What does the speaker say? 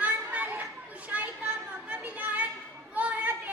पर कुशाई का मौका मिला है, वो है।